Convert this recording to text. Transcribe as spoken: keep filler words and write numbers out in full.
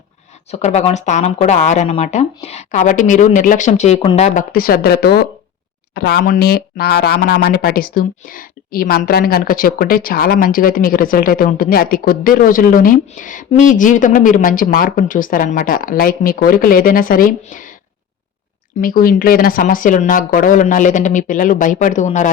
శుక్ర భగవాన్ స్థానం కూడా ఆరు అనమాట. కాబట్టి మీరు నిర్లక్ష్యం చేయకుండా భక్తి శ్రద్ధలతో రాముణ్ణి, నా రామనామాన్ని పఠిస్తూ ఈ మంత్రాన్ని కనుక చెప్పుకుంటే చాలా మంచిగా అయితే మీకు రిజల్ట్ అయితే ఉంటుంది. అతి కొద్ది రోజుల్లోనే మీ జీవితంలో మీరు మంచి మార్పును చూస్తారనమాట. లైక్ మీ కోరికలు ఏదైనా సరే, మీకు ఇంట్లో ఏదైనా సమస్యలున్నా, గొడవలున్నా, లేదంటే మీ పిల్లలు భయపడుతూ ఉన్నారు.